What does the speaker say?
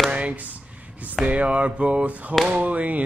Franks, 'cause they are both holy.